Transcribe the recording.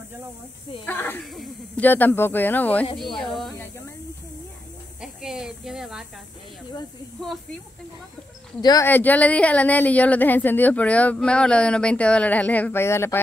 Yo no voy. Sí. Yo tampoco, yo no voy. Sí, yo. Es que tiene vacas ella. Oh, sí, tengo vacas. Yo le dije a la Nelly, yo los dejé encendidos, pero yo mejor le doy unos $20 al jefe para ayudarle a pagar.